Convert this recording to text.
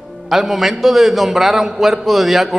Al momento de nombrar a un cuerpo de diáconos,